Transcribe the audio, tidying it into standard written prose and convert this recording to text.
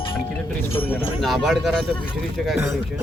आणि तिथे ट्रेस करून देणार. नाबार्ड करा तर फिशरीचे काय कनेक्शन?